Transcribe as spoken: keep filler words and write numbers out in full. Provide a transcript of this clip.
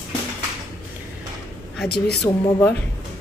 ଆଜି ବି ସୋମବାର।